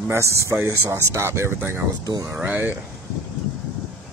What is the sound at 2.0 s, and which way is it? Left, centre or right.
Speech, right.